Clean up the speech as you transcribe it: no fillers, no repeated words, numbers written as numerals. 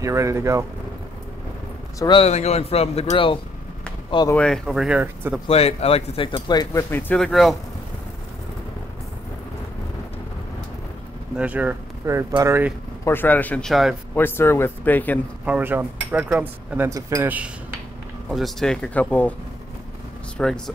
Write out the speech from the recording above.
You're ready to go. So rather than going from the grill all the way over here to the plate, I like to take the plate with me to the grill. And there's your very buttery horseradish and chive oyster with bacon, Parmesan breadcrumbs. And then to finish, I'll just take a couple sprigs.